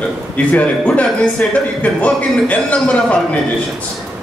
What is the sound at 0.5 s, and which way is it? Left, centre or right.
A man's voice, centre.